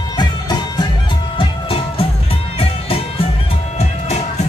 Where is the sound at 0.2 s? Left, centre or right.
Centre.